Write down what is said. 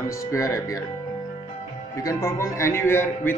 Square appeared. You can perform anywhere with